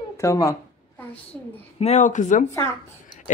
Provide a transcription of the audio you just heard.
Tamam. Ben şimdi. Ne o kızım? Saat.